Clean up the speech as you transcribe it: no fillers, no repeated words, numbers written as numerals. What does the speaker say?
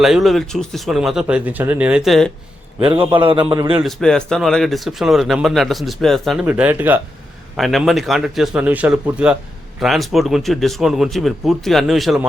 లైవ్లో వెళ్ళి చూసి తీసుకోవడానికి మాత్రం ప్రయత్నించండి. నేనైతే వీరగోపాల్ గారి నెంబర్ని వీడియోలో డిస్ప్లే చేస్తాను. అలాగే డిస్క్రిప్షన్లో వారి నెంబర్ని, అడ్రస్ని డిస్ప్లే చేస్తాను. మీరు డైరెక్ట్గా ఆ నెంబర్ని కాంటాక్ట్ చేస్తున్న అన్ని విషయాలు పూర్తిగా ట్రాన్స్పోర్ట్ గురించి, డిస్కౌంట్ గురించి మీరు పూర్తిగా అన్ని విషయాలు.